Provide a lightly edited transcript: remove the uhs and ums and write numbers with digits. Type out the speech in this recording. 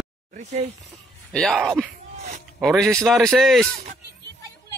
Recess. Ayan. O, recess na, recess.